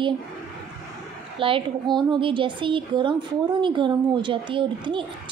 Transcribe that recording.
Light on हो गई, जैसे ये गर्म फ़ौरन ही गर्म हो जाती है और इतनी।